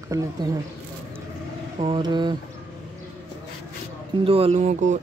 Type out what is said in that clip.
कर लेते हैं और इन दो आलूओं को।